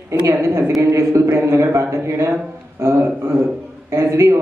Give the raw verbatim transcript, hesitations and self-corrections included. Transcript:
In Gyandeep Higher Secondary School, Prem Nagar, Patharkheda. Uh, uh, as we